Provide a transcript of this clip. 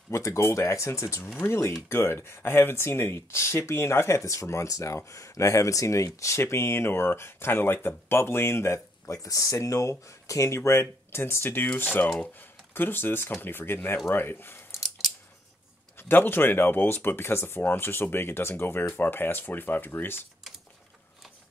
With the gold accents, it's really good. I haven't seen any chipping. I've had this for months now, and I haven't seen any chipping or kind of like the bubbling that like the Sentinel Candy Red tends to do. So kudos to this company for getting that right. Double jointed elbows, but because the forearms are so big, it doesn't go very far past 45 degrees.